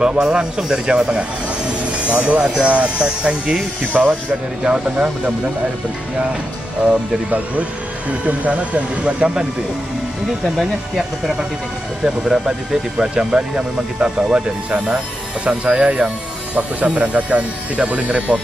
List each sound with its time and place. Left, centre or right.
0.2 s speech: centre; by 5.3 s right
6.8 s speech: right
10.4 s speech: centre; by 18.2 s right